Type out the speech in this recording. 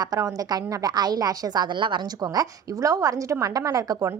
அப்புறம் வந்து கண், அப்படியே ஐ லேஷஸ் அதெல்லாம் வரைஞ்சிக்கோங்க. இவ்வளோ வரைஞ்சிட்டு மண்டை மேலே இருக்க கொண்ட.